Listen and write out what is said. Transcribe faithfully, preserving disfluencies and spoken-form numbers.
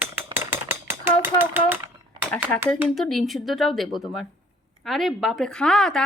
খাও খাও খাও। আর সাথে কিন্তু ডিম সিদ্ধটাও দেবো তোমার। আরে বাপরে, খা।